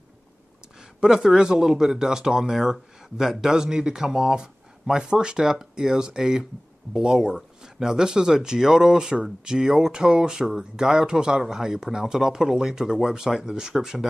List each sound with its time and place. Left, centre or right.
0.7 s speech: centre